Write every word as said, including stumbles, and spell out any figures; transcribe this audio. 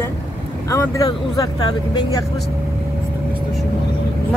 Ama biraz uzak tabii ki. Ben yaklaşık. İşte şu Marmara.